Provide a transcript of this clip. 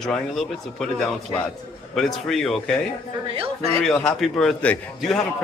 Drying a little bit, so put it down flat. But it's for you, okay? For real? For real. Happy birthday. Do you have a